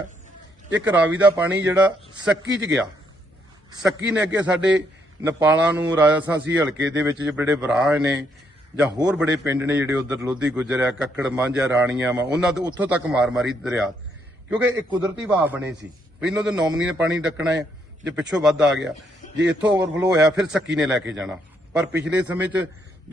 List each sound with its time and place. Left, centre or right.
0.7 s a man's voice: centre
3.7 s a man's voice: centre